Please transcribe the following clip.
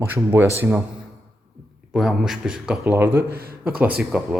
Maşın boyası ilə boyanmış bir qapılardır və klassik qapılardır.